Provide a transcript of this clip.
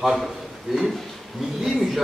Harp değil, milli mücadele.